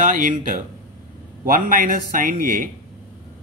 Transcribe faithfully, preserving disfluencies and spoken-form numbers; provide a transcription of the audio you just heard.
Into one minus sine A.